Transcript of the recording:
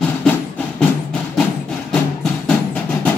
(no speech)